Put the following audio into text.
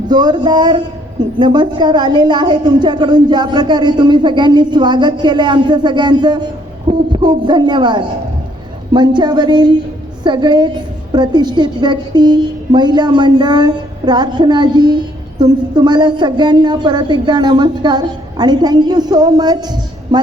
जोरदार नमस्कार आलेला आहे तुमच्याकडून. ज्या प्रकारे तुम्ही सगळ्यांनी स्वागत केलं आहे आमचं सगळ्यांचं, खूप खूप धन्यवाद. मंचावरील सगळेच प्रतिष्ठित व्यक्ती, महिला मंडळ, प्रार्थनाजी, तुम्हाला सगळ्यांना परत एकदा नमस्कार आणि thank you so much.